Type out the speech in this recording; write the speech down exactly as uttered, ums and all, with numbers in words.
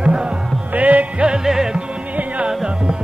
वेख ले दुनिया दा।